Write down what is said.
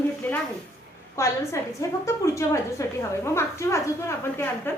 घेतलेला आहे कॉलरसाठीच. हे फक्त पुढच्या बाजूसाठी हवंय, मग मागच्या बाजूतून आपण ते अंतर.